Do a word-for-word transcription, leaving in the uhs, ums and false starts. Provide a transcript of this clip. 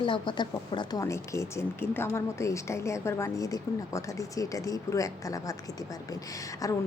লাউ পাতার পকোড়া তো অনেক খেয়েছেন, কিন্তু আমার মতো এই স্টাইলে একবার বানিয়ে দেখুন না, কথা দিচ্ছি এটা দিয়েই পুরো এক থালা ভাত খেতে পারবেন। আর।